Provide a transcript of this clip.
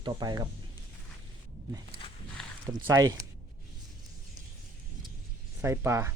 ต่อไปครับ นี่ ต้นไทร ไทรป่า